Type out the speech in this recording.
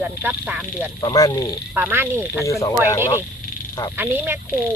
อนกับ 3 เดือน ประมาณนี้ ประมาณนี้ค่ะ มีอยู่สอง เพิ่นปล่อยได้ อย่างเนาะ ดิ ครับ อันนี้แม่ครู